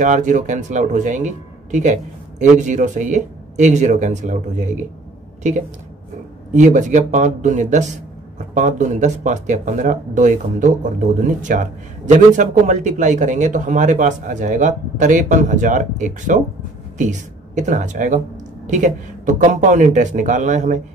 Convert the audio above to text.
4 zero cancel out हो जाएंगी, ठीक है, एक जीरो से ये एक zero cancel out हो जाएगी, ठीक है। ये बच गया 5 दूनी 10 और 5 दूनी 10, 5 तिया 15, 2 एकम 2 और 2 दूनी 4। जब इन सबको मल्टीप्लाई करेंगे तो हमारे पास आ जाएगा 53,130, इतना आ जाएगा, ठीक है। तो कंपाउंड इंटरेस्ट निकालना है हमें।